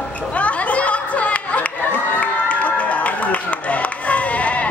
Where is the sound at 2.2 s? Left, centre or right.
Left.